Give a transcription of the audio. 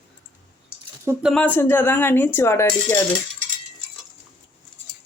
சுத்தமாக செஞ்சால் தாங்க நீச்சு வாடை அடிக்காது.